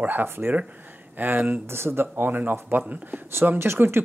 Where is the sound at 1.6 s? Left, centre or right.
Right.